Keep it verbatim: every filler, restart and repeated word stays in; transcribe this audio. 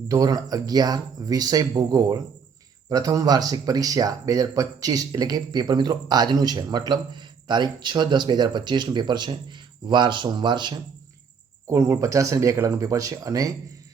ધોરણ અગિયાર, વિષય ભૂગોળ, પ્રથમ વાર્ષિક પરીક્ષા બે હજાર પચીસ, એટલે કે પેપર મિત્રો આજનું છે, મતલબ તારીખ છ દસ બે હજાર પચીસનું પેપર છે. વાર સોમવાર છે. કુલ ગુણ પચાસ અને બે કલાકનું પેપર છે અને.